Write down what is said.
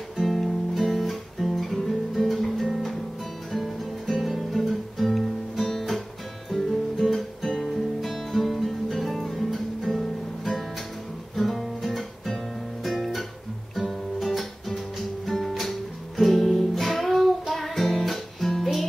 ปีเข้าไป